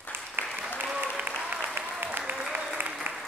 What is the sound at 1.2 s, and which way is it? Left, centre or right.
Applause, right.